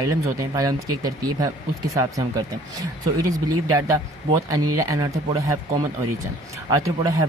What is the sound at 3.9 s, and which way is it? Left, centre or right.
Speech, centre.